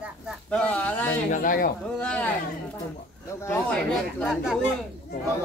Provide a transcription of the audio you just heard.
Tờ ở đây. Đây không? Cháu phải biết chú.